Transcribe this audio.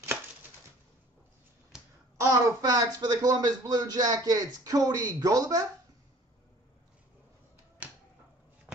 Auto Facts for the Columbus Blue Jackets, Cody Goloubef.